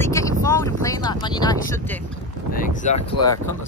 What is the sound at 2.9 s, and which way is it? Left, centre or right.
Speech, centre.